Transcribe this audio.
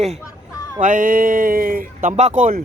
May tambakol.